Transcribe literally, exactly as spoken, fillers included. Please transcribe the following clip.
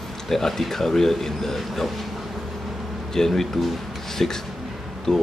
Like urticaria in the dog. January two six two.